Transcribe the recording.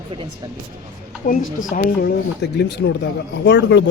Confidence ಬಂದಿತ್ತು. ಒಂದಿಷ್ಟು ಸಾಂಗ್ಗಳು ಮತ್ತು ಗ್ಲಿಮ್ಸ್ ನೋಡಿದಾಗ ಅವಾರ್ಡ್ಗಳು.